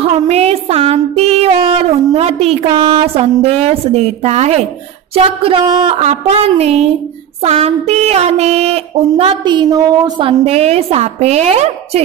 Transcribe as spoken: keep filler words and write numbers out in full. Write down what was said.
हमें शांति और उन्नति का संदेश देता है. ચક્ર આપણને શાંતિ અને ઉન્નતિનો સંદેશ આપે છે.